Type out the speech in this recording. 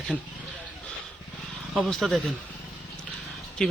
দেখেন অবস্থা দেখেন।